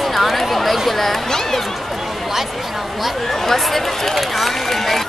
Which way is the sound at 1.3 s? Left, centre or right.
Centre.